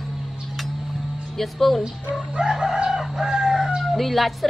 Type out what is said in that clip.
Your spoon. Do you like?